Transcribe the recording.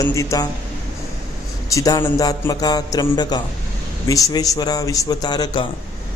Vandita चिदानंदात्मका त्र्यंबका Vishweshwara विश्वतारका.